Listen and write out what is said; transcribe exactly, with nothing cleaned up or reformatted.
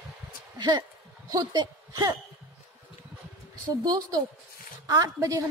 हैं होते हैं। सो दोस्तों आठ बजे हम।